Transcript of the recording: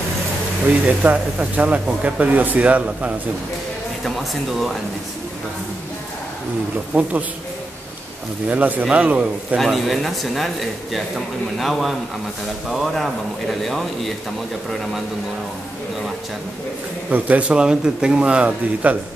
Oye, ¿estas charlas con qué periodicidad las están haciendo? Estamos haciendo 2 al mes. ¿Y los puntos? ¿A nivel nacional o tema? A nivel nacional, ya estamos en Managua, a Matagalpa ahora, vamos a ir a León y estamos ya programando nuevas charlas. ¿Pero ustedes solamente temas digitales?